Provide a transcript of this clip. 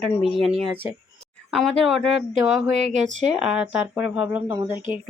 বিরিয়ানি আছে। আমাদের অর্ডার দেওয়া হয়ে গেছে। আর তারপরে ভাবলাম তোমাদেরকে একটু।